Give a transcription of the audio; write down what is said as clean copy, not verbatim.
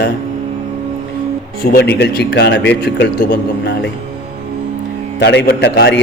சுப நிகழ்ச்சிக்கான பேச்சுக்கள் துவங்கும் நாளை. தடைப்பட்ட காரிய